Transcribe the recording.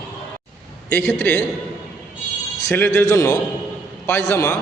এক্ষেত্রে ছেলেদের জন্য পায়জামা।